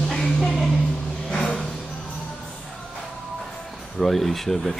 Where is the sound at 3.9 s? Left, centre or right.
Centre.